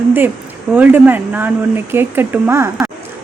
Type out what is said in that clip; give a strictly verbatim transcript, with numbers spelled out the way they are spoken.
Old man, நான் ஒன்று கேட்கட்டுமா?